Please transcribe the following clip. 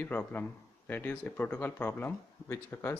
Problem, that is a protocol problem which occurs.